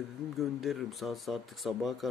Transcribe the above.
Dedim gönderirim. Saat artık sabaha.